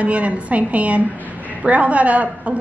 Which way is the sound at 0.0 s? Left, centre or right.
Right.